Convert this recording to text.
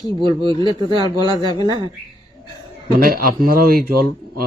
কি বলবো, এগুলো তো আর বলা যাবে না। মানে আপনারাও এই জল